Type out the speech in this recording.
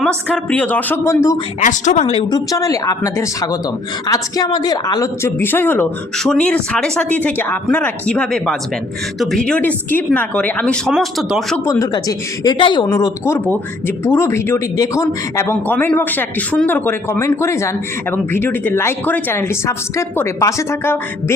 নমস্কার প্রিয় দর্শক বন্ধু, অ্যাস্ট্রো বাংলা ইউটিউব চ্যানেলে আপনাদের স্বাগতম। আজকে আমাদের আলোচ্য বিষয় হলো শনির সাড়ে সাতি থেকে আপনারা কিভাবে বাঁচবেন। তো ভিডিওটি স্কিপ না করে আমি সমস্ত দর্শক বন্ধুর কাছে এটাই অনুরোধ করব যে পুরো ভিডিওটি দেখুন এবং কমেন্ট বক্সে একটি সুন্দর করে কমেন্ট করে যান এবং ভিডিওটিতে লাইক করে চ্যানেলটি সাবস্ক্রাইব করে পাশে থাকা।